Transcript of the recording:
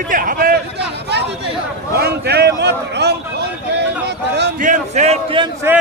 দিতে হবে। বন্দে মাতরম। TMC, TMC.